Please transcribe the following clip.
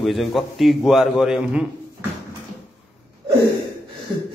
भइसक्यो, कति गुहार गरे।